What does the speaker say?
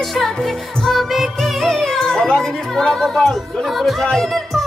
সাথে হবে কি অভাগিনীর পোড়া কপাল জ্বলে পড়ে যায়।